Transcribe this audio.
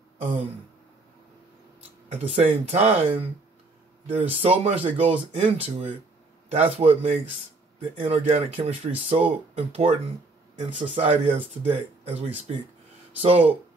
At the same time, there's so much that goes into it. That's what makes the inorganic chemistry so important in society as today, as we speak. So